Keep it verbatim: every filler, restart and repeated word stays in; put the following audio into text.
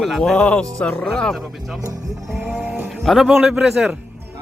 Wow, sarap. Ano pong libre, sir?